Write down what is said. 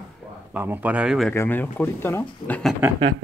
Vamos para ahí, voy a quedar medio oscurito, ¿no?